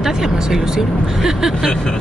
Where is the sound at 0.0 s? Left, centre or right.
Centre.